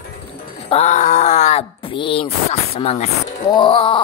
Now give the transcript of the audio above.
Ah, binsa sa mga. Oh.